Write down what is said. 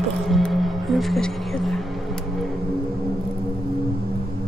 I don't know if you guys can hear that.